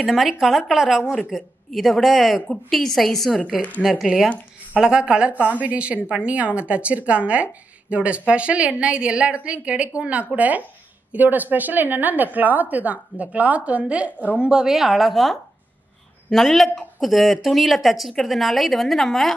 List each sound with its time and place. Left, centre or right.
0.0 s a woman's voice: centre